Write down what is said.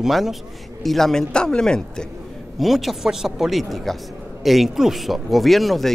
Humanos y lamentablemente muchas fuerzas políticas e incluso gobiernos de